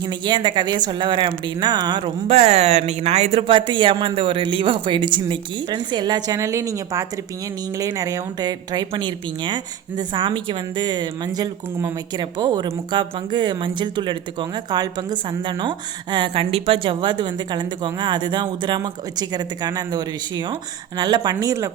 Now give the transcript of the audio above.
இன்றைக்கி ஏன் அந்த கதையை சொல்ல வரேன் அப்படின்னா, ரொம்ப இன்றைக்கி நான் எதிர்பார்த்து ஏமாந்த ஒரு லீவாக போயிடுச்சு இன்றைக்கி. ஃப்ரெண்ட்ஸ், எல்லா சேனல்லையும் நீங்கள் பார்த்துருப்பீங்க, நீங்களே நிறையாவும் ட்ரை பண்ணியிருப்பீங்க. இந்த சாமிக்கு வந்து மஞ்சள் குங்குமம் வைக்கிறப்போ ஒரு 3/4 பங்கு மஞ்சள் தூள் எடுத்துக்கோங்க, 1/4 பங்கு சந்தனம், கண்டிப்பாக ஜவ்வாது வந்து கலந்துக்கோங்க. அதுதான் உதிராமல் வச்சுக்கிறதுக்கான அந்த ஒரு விஷயம். நல்லா பன்னீரில்.